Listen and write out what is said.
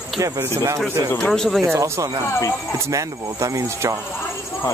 Yeah, but it's a mouth too. Throw something at It's also a mouth. It's mandible. That means jaw.